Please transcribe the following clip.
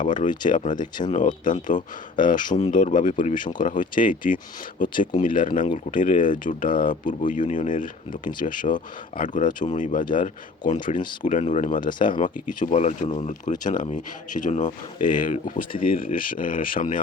খাবার রয়েছে। আপনারা দেখছেন অত্যন্ত সুন্দরভাবে পরিবেশন করা হয়েছে। এটি হচ্ছে কুমিল্লার নাঙ্গলকোটের জোড্ডা পূর্ব ইউনিয়নের দক্ষিণ শ্রীহাস্য আটঘরা চৌমুহনী বাজার confidence school and নুরানি মাদ্রাসা। আমাকে কিছু বলার জন্য অনুরোধ করেছেন, আমি সেজন্য উপস্থিতির সামনে।